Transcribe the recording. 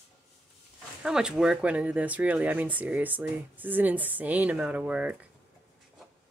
How much work went into this, really? I mean, seriously. This is an insane amount of work.